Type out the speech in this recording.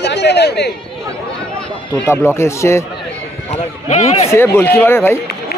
তোতা ব্লকে এসছে, good save গোলকিপারের ভাই।